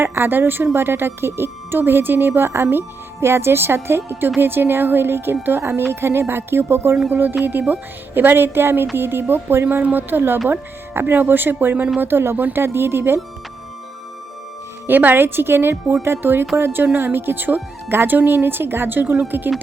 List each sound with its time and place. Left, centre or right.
0.0 s a woman's voice: right
14.8 s a woman's voice: right